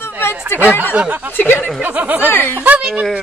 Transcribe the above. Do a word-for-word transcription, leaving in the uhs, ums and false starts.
To go to, to go to Christmas soon.